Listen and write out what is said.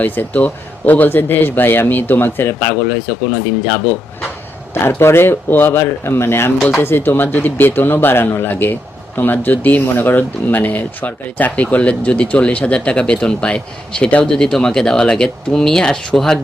হয়েছে। তো ও বলছে, দেশ ভাই আমি তোমাকে ছেড়ে পাগল হয়েছে কোনোদিন যাব। তারপরে ও আবার মানে আমি বলতেছি তোমার যদি বেতনও বাড়ানো লাগে, তোমার যদি মনে করো মানে সরকারি চাকরি করলে যদি 40,000 টাকা বেতন পায়, সেটাও যদি তোমাকে দেওয়া লাগে, তুমি আর সোহাগ।